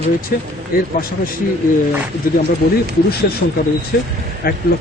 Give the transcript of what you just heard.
রয়েছে। এর পাশাপাশি যদি আমরা বলি, পুরুষের সংখ্যা রয়েছে 1 লক্ষ।